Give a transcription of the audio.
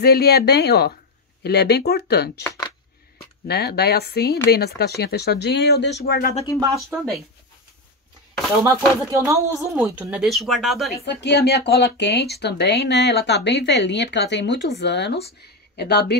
Ele é bem, ó, ele é bem cortante, né? Daí assim, vem nessa caixinha fechadinha e eu deixo guardado aqui embaixo também. É uma coisa que eu não uso muito, né? Deixo guardado ali. Essa aqui é a minha cola quente também, né? Ela tá bem velhinha, porque ela tem muitos anos. É da